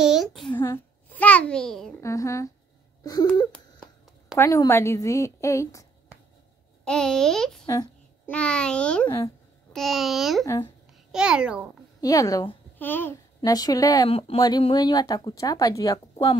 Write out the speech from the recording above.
6, 7. Kwani humalizi 8? 8, 9, 10. Yellow. Yellow. Na shule mwalimu wenyu atakuchapa juu ya kukua.